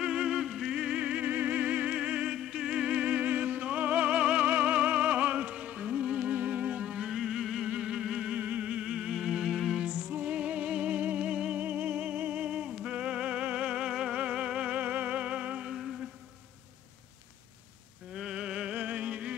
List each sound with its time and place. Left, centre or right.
0.0 s music: centre
2.3 s music: centre
9.1 s music: centre
9.8 s music: right
11.6 s music: right
15.7 s music: centre
18.1 s music: centre